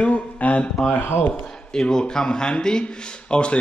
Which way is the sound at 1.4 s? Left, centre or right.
Centre.